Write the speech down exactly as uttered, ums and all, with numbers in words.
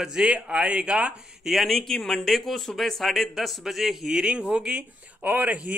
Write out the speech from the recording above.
बजे आएगा, यानी कि मंडे को सुबह साढ़े दस बजे हियरिंग होगी और।